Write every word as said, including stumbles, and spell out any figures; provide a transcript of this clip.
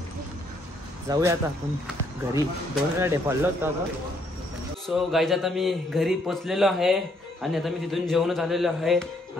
जाऊया आता आपण घरी. दोन वेळा ढेपाळलो होतो आता. सो गाईज, आता मी घरी पोचलेलो आहे आणि आता मी तिथून जेवणच आलेलो आहे.